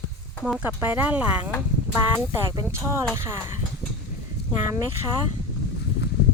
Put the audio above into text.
มองกลับไปด้านหลัง บานแตกเป็นช่อเลยค่ะ งามไหมคะ?